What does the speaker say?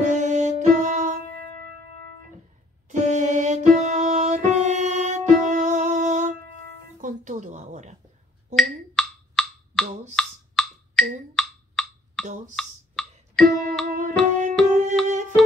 Re, do, te, do, re, do. Con todo ahora. 1, 2, 1, 2, do, re, mi, fa.